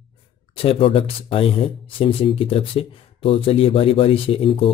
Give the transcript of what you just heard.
6 products आए हैं सिमसिम की तरफ से। तो चलिए बारी बारी से इनको।